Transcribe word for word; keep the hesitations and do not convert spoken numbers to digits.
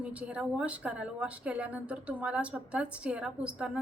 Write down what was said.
तुम्ही चेहरा वॉश कराल, वॉश केल्यानंतर तुम्हाला स्वतःच चेहरा पुसताना.